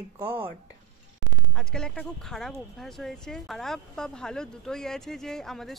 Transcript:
God. আজকাল একটা খুব খারাপ অভ্যাস হয়েছে, খারাপ বা ভালো দুটোই আছে, যে আমাদের।